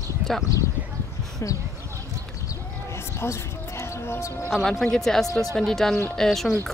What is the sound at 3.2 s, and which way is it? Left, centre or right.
Music, left.